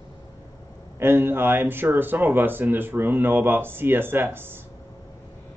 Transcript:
And I'm sure some of us in this room know about CSS.